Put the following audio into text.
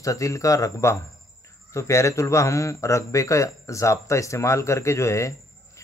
मुस्ततील का रकबा। तो प्यारे तुलबा, हम रकबे का ज़ाब्ता इस्तेमाल करके जो है।